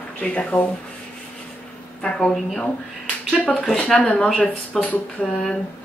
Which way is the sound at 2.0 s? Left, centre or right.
Centre.